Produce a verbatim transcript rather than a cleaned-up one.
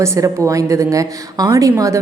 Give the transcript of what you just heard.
சிறப்பு வாய்ந்ததுங்க. ஆடி மாதம்.